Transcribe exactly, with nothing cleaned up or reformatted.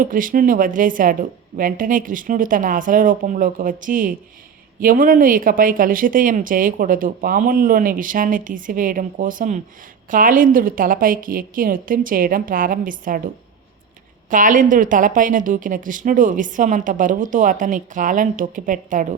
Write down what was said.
కృష్ణుడిని వదిలేశాడు. వెంటనే కృష్ణుడు తన అసలు రూపంలోకి వచ్చి యమునను ఇకపై కలుషితం చేయకూడదు, పాములలోని విషాన్ని తీసివేయడం కోసం కాళిందుడు తలపైకి ఎక్కి నృత్యం చేయడం ప్రారంభిస్తాడు. కాళిందుడు తలపైన దూకిన కృష్ణుడు విశ్వమంత బరువుతో అతని కాళ్ళను తొక్కిపెడతాడు.